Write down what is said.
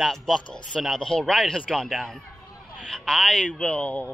That buckles. So now the whole ride has gone down. I will